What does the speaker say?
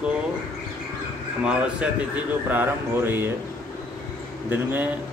को अमावस्या तिथि जो प्रारंभ हो रही है, दिन में।